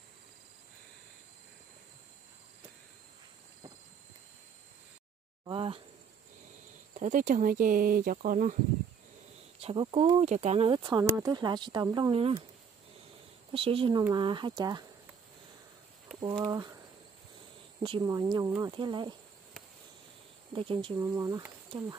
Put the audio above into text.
Wow. Thử tôi cho nó chê cho con nó. Chả có cú cho cả nó ít sò nó tôi lá chỉ tầm lông đi nè. Cái sĩ gì nó mà hai chả. Ủa, chỉ mò nhồng nó thế lại. Đây cái chỉ mò mò nó cho.